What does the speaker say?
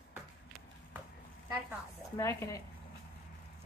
That's how I do it. Smacking it.